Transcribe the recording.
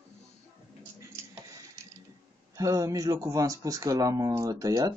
Mijlocul v-am spus că l-am tăiat.